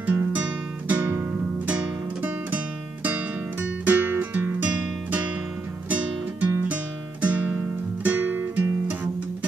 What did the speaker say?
(no speech)